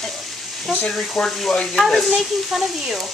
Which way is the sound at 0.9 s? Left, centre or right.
Centre.